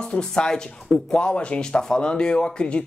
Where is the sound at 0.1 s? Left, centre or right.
Centre.